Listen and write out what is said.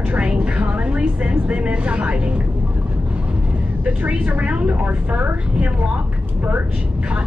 Train commonly sends them into hiding. The trees around are fir, hemlock, birch,